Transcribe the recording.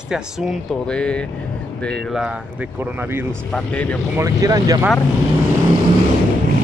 Este asunto de coronavirus, pandemia, como le quieran llamar.